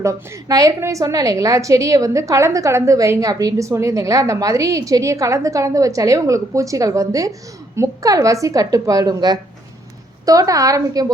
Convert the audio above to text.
நான் ஏற்கனவே சொன்னேன் இல்லைங்களா, செடியை வந்து கலந்து கலந்து வைங்க அப்படின்ட்டு சொல்லியிருந்தீங்களா. அந்த மாதிரி செடியை கலந்து கலந்து வச்சாலே உங்களுக்கு பூச்சிகள் வந்து முக்கால்வாசி கட்டுப்படுங்க. தோட்டம் ஆரம்பிக்கும்.